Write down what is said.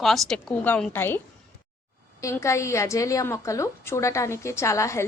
Cost ఎక్కువగా ఉంటాయి. ఇంకా ఈ అజేలియా మొక్కలు చూడటానికి చాలా